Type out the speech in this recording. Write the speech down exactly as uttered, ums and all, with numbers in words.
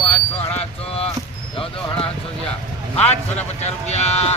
આઠસો, સાડા આઠસો, જાઓ દો, સાડા આઠસો થયા. આઠસો ને પચાસ રૂપિયા.